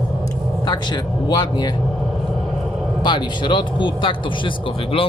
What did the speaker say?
Tak się ładnie pali w środku, tak to wszystko wygląda.